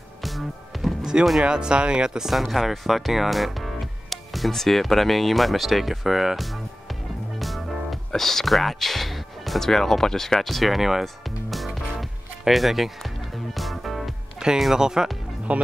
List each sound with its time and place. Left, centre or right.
0.2 s music: centre
1.4 s speech: right
2.3 s speech: centre
4.5 s a sound: centre
8.1 s music: centre
14.4 s music: centre
14.8 s speech: centre
15.5 s speech: right